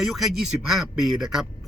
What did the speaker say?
อายุแค่ 25 ปีนะครับ